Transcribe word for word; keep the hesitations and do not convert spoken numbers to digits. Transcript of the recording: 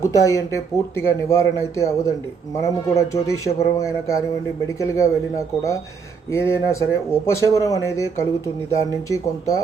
తగ్గుతాయి అంటే పూర్తిగా నివారణ అయితే అవ్వదండి. మనము కూడా జ్యోతిష్యపరమైన కానివ్వండి, మెడికల్గా వెళ్ళినా కూడా ఏదైనా సరే ఉపశమనం అనేది కలుగుతుంది. దాని నుంచి కొంత.